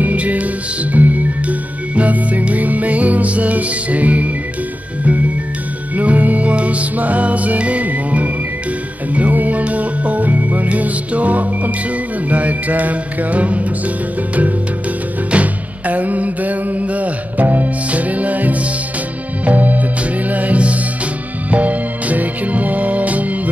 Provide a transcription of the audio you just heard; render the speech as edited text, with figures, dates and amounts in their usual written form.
Changes. Nothing remains the same. No one smiles anymore, and no one will open his door until the nighttime comes. And then the city lights, the pretty lights, they can warm.